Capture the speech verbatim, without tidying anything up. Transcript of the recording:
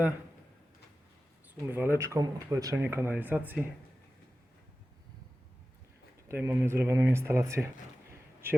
Z umywaleczką, odpowietrzenie kanalizacji. Tutaj mamy zrobioną instalację.